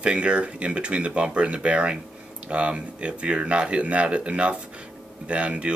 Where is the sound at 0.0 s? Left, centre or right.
Right.